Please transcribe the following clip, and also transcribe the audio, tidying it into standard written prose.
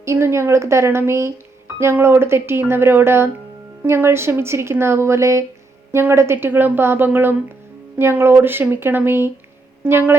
ഇന്നു ഞങ്ങൾക്ക് തരണമേ. ഞങ്ങളോട് തെറ്റ് ചെയ്യുന്നവരോട് ഞങ്ങൾ ക്ഷമിച്ചിരിക്കുന്നത് പോലെ ഞങ്ങളുടെ തെറ്റുകളും പാപങ്ങളും ഞങ്ങളോട് ക്ഷമിക്കണമേ. ഞങ്ങളെ